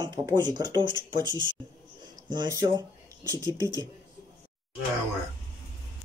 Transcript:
Попозже картошечку почищу. Ну и все, чики-пики. Уважаемые.